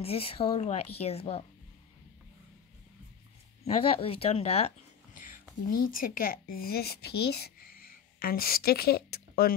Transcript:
This hole right here as well. Now that we've done that, we need to get this piece and stick it on.